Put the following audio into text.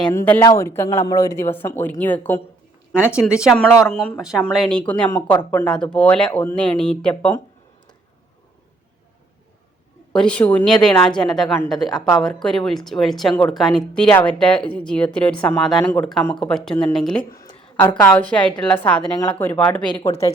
എന്തെല്ലാം ഒരുക്കങ്ങൾ നമ്മൾ ഒരു ദിവസം ഒരുങ്ങി വെക്കും. അങ്ങനെ ചിന്തിച്ച് നമ്മൾ ഉറങ്ങും, പക്ഷെ നമ്മൾ എണീക്കുന്ന നമുക്ക് ഉറപ്പുണ്ട്. അതുപോലെ ഒന്ന് എണീറ്റപ്പം ഒരു ശൂന്യതയാണ് ആ ജനത കണ്ടത്. അപ്പോൾ അവർക്കൊരു വെളിച്ചം കൊടുക്കാൻ, ഇത്തിരി അവരുടെ ജീവിതത്തിലൊരു സമാധാനം കൊടുക്കാൻ നമുക്ക് പറ്റുന്നുണ്ടെങ്കിൽ, അവർക്ക് ആവശ്യമായിട്ടുള്ള സാധനങ്ങളൊക്കെ ഒരുപാട് പേര് കൊടുത്ത.